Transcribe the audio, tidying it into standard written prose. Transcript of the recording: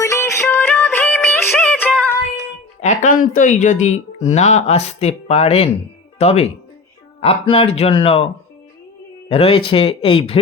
সুরভি মিশে যায়। একান্তই যদি না আসতে পারেন, তবে আপনার জন্য রয়েছে এই।